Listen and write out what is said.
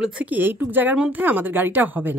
বলেছে কি এইটুক জায়গার মধ্যে আমাদের গাড়িটা হবে না।